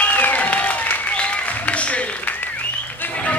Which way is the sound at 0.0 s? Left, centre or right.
Left.